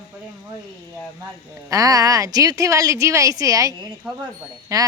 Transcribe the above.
પ્રેમ હોય આ માર્ગ. હા, જીવથી વાલી જીવાય છે આય. એને ખબર પડે. હા.